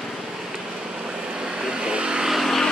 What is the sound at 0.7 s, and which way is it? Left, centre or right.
Vehicle, right.